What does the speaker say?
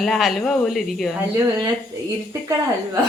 നല്ല ഹലുവ പോലെ ഇരിക്കുക. ഹലുവ, ഇരുട്ടിക്കട ഹൽവ.